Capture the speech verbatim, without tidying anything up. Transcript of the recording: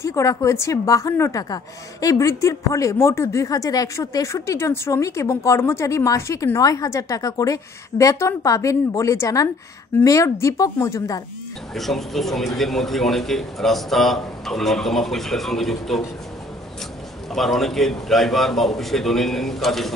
করা হয়েছে বাহান্ন টাকা। এই বৃদ্ধির ফলে মোট দুই হাজার একশো তেষট্টি জন শ্রমিক এবং কর্মচারী মাসিক নয় হাজার টাকা করে বেতন পাবেন বলে জানান মেয়র দীপক মজুমদার। এ সমস্ত শ্রমিকদের মধ্যে অনেকে রাস্তা ও নর্দমা পরিষ্কারের সঙ্গে যুক্ত, আবার অনেকে ড্রাইভার বা অফিসে দৈনন্দিন কাজের।